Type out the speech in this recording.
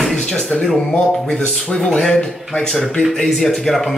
is just a little mop with a swivel head, makes it a bit easier to get up on